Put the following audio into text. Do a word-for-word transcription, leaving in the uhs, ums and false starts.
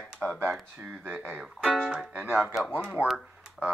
Uh, back to the A, of course, right? And now I've got one more. Uh,